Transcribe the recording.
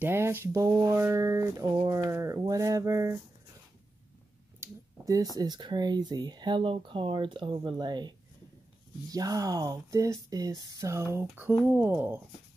Dashboard or whatever. This is crazy. Hello Cards overlay. Y'all, this is so cool.